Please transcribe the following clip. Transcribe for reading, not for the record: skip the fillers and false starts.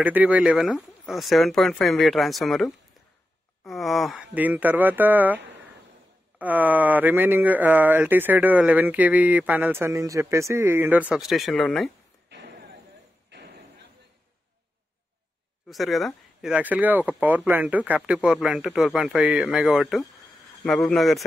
33/11 7.5 MVA transformer. దీని తర్వాత remaining LT side 11 kV panels అని చెప్పేసి ఇండోర్ సబ్స్టేషన్లో ఉన్నాయి. చూసారు కదా, ఇది యాక్చువల్గా ఒక power plant, captive power plant 12.5 megawatt Mahabubnagar.